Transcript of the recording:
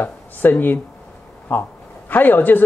声音，啊，还有就是。